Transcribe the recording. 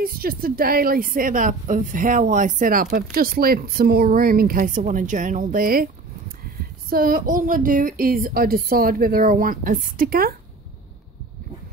It's just a daily setup of how I set up. I've just left some more room in case I want to journal there. So all I do is I decide whether I want a sticker.